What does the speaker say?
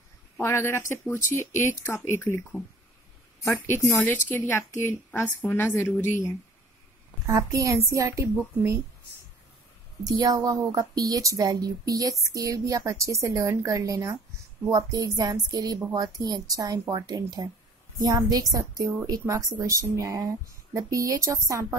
और अगर आपसे पूछिए एक तो आप एक लिखो, बट एक नॉलेज के लिए आपके पास होना ज़रूरी है। आपके NCERT book में दिया हुआ होगा pH value, pH scale भी आप अच्छे से लर्न कर लेना, वो आपके एग्जाम्स के लिए बहुत ही अच्छा इम्पॉर्टेंट है। यहाँ आप देख सकते हो एक मार्क्स के क्वेश्चन में आया है, the pH of sample।